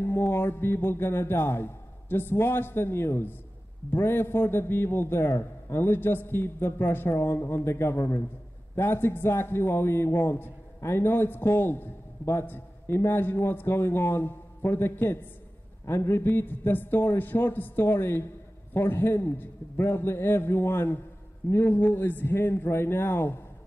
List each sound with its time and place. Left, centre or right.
0.0 s a man's voice: left